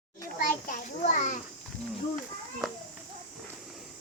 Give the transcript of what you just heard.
ไปใจด้วย